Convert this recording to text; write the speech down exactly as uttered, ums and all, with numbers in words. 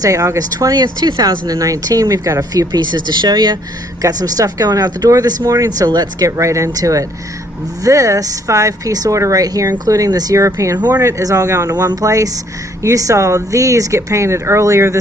August twentieth, two thousand nineteen. We've got a few pieces to show you. Got some stuff going out the door this morning, so let's get right into it. This five-piece order right here, including this European Hornet, is all going to one place. You saw these get painted earlier this